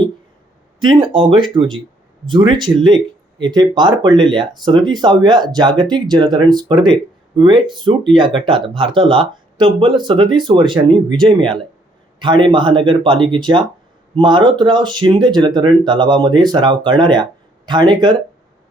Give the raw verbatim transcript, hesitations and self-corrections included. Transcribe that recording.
तीन ऑगस्ट रोजी झुरिच लेक येथे पार पडलेल्या सदतीसाव्या जागतिक जलतरण स्पर्धेत वेट सूट या गटात भारताला तब्बल सदतीस वर्षांनी विजय मिळालाय. ठाणे महानगरपालिकेच्या मारोतराव शिंदे जलतरण तलावामध्ये सराव करणाऱ्या ठाणेकर.